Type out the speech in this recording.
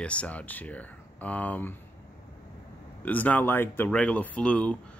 Out here. It's not like the regular flu.